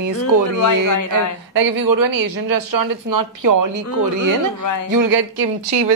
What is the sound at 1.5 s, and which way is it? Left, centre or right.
A woman's voice, right.